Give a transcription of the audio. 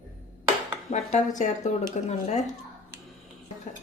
Butter ചേർത്ത് കൊടുക്കുന്നുണ്ട്.